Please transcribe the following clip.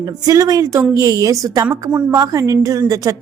சிலுவையில் தொங்கிய இயேசு தமக்கு முன்பாக நின்றிருந்த.